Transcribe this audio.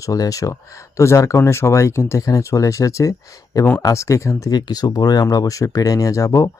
চলে এসো। তো যার কারণে সবাই কিন্তু এখানে চলে এসেছে এবং আজকে এখান থেকে কিছু বড়ই আমরা অবশ্যই পেড়ে নিয়ে যাব।